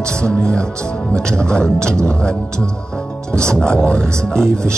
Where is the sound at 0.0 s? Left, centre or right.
Centre.